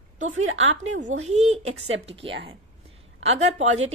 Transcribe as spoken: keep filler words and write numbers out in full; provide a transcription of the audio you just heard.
तो फिर आपने वही एक्सेप्ट किया है। अगर पॉजिटिव।